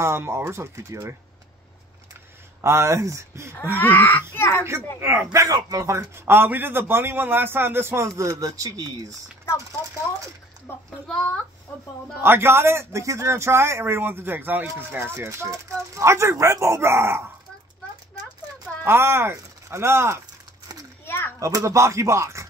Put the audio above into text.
Oh, we're so cute together. Back up, motherfucker. We did the bunny one last time. This one's the chickies. I got it. The kids are gonna try it and ready to want the drink. I don't eat this nasty ass shit. I drink Red Bull, bruh. Alright, enough. Yeah. Up with the Baki Bok.